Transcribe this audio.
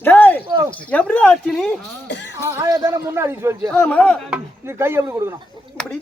டேய், எப்படிடா ஆச்சு நீ? ஆயா தானே முன்னாடி சொல்லிச்சு. ஆமா. நீ கை எப்படி கொடுக்கணும்? இப்படி.